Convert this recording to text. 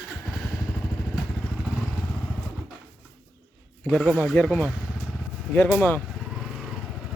Gear কমা, gear কমা, gear কমা।